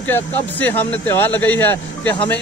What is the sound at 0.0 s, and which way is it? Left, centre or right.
Speech, centre.